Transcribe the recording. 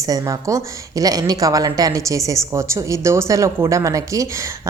మాకు. ఇలా ఎన్ని కావాలంటే అన్ని చేసేసుకోవచ్చు. ఈ దోశలో కూడా మనకి.